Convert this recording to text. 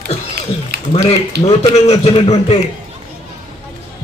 మరి నూతనంగా వచ్చినటువంటి.